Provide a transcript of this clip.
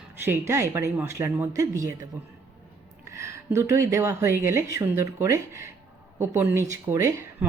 সেইটা এবার এই মশলার মধ্যে দিয়ে দেবো। দুটোই দেওয়া হয়ে গেলে সুন্দর করে উপর নিচ করে।